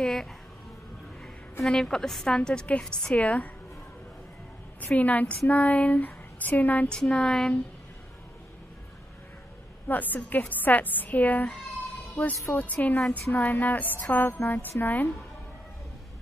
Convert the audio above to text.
And then you've got the standard gifts here. 3.99, 2.99. Lots of gift sets here. Was 14.99, now it's 12.99.